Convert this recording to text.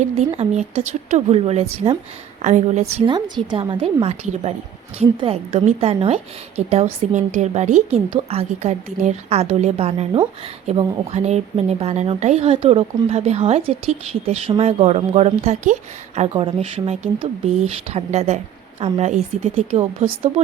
দিন আমি একটা ছোট্ট ভুল বলেছিলাম। আমি বলেছিলাম যে এটা আমাদের মাটির বাড়ি, কিন্তু একদমই তা নয়। এটাও সিমেন্টের বাড়ি, কিন্তু আগেকার দিনের আদলে বানানো। এবং ওখানে মানে বানানোটাই হয়তো ওরকমভাবে হয় যে ঠিক শীতের সময় গরম গরম থাকে আর গরমের সময় কিন্তু বেশ ঠান্ডা দেয়। আমরা এসিতে থেকে অভ্যস্ত।